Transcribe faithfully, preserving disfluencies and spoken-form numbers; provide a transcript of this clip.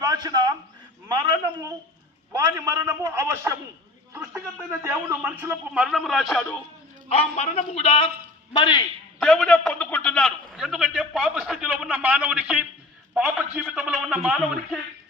రాసిన మరణము, వాని మరణము అవశ్యము. సృష్టికర్తైన దేవుడు మనుషులకు మరణము రాశాడు. ఆ మరణము కూడా మరి దేవుడే పొందుకుంటున్నాడు. ఎందుకంటే పాప స్థితిలో ఉన్న మానవునికి, పాప జీవితంలో ఉన్న మానవునికి.